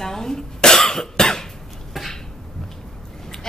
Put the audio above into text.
Down.